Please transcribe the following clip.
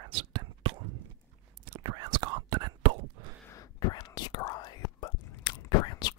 Transcendental, transcontinental, transcribe, transcribe.